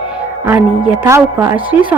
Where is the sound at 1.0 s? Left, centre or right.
Centre.